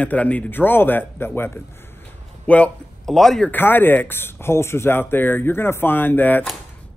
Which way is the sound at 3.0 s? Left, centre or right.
Centre.